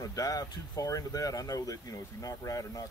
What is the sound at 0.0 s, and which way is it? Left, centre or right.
Speech, left.